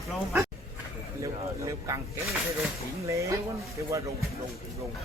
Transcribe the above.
เร็วเร็วกังเก้ให้เราถิงแล้วแต่ว่าเรา